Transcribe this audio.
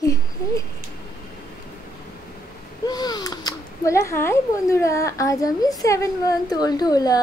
বলে হাই বন্ধুরা, আজ আমি 7 মান্থ ওল্ড হলাম।